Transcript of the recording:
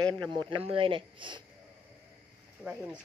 Em là 150 này. Và hình.